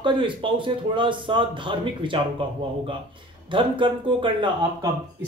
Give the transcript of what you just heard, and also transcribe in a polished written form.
आपका जो स्पाउस है थोड़ा सा धार्मिक विचारों का हुआ होगा। धर्म कर्म को करना आपका।